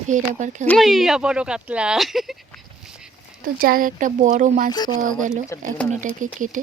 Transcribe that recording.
ফের আবার খেয়া বড় কাতলা। তো যাক, একটা বড় মাছ পাওয়া গেল। এখন এটাকে কেটে।